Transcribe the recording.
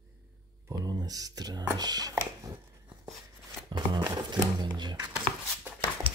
Polonez Straż. Aha, a w tym będzie.